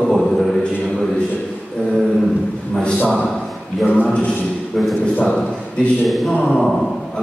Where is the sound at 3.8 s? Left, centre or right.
Centre.